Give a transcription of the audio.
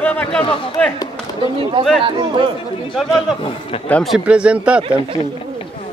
Te-am și prezentat, am și...